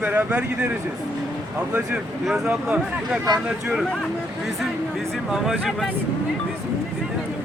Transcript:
Beraber gidereceğiz. Ablacığım, biraz ablam, bir dakika anlatıyorum. Bizim amacımız, bizim.